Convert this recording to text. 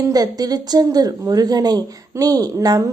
இந்த திருச்செந்தூர் முருகனை நீ நம்பி.